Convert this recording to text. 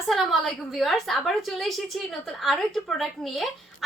আসসালামু আলাইকুম ভিউয়ার্স, আবারও চলে এসেছি নতুন আরো একটি প্রোডাক্ট নিয়ে।